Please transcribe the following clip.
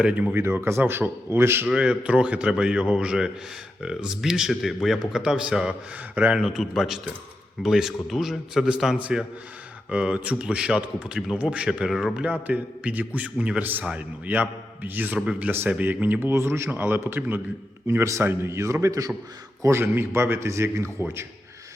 Попередньому відео казав, що лише трохи треба його вже збільшити, бо я покатався, реально тут, бачите, близько дуже ця дистанція. Цю площадку потрібно взагалі переробляти під якусь універсальну. Я її зробив для себе, як мені було зручно, але потрібно універсально її зробити, щоб кожен міг бавитись, як він хоче.